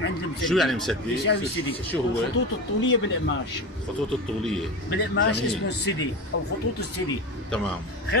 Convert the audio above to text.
عند المسدي. شو يعني مسدي؟ يساوي السدي. شو هو؟ الخطوط الطوليه بالقماش. خطوط الطوليه بالقماش اسمه السدي أو خطوط السدي. تمام.